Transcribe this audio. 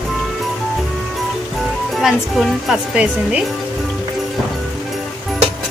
1 spoon పసుపు వేసింది.